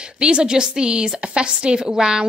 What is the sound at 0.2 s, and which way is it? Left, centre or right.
A woman's voice, centre.